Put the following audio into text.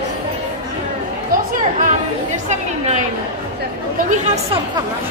Those are, they're 79. But we have some come.